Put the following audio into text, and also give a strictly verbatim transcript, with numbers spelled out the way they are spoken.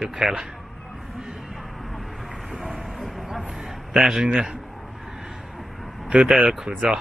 都开了，但是呢，都戴着口罩。